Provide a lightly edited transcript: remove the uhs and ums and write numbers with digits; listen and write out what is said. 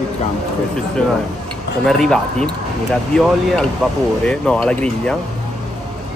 Piccante. Eccezionale. Sono arrivati i ravioli al vapore, no, alla griglia.